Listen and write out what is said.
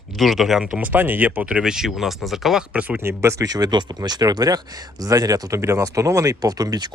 В дуже доглянутому стані, є повторювачі у нас на зеркалах, присутній безключовий доступ на чотирьох дверях. Задній ряд автомобіля у нас тонований, по автомобільчику.